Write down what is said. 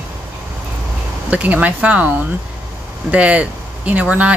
Looking at my phone, that, you know, we're not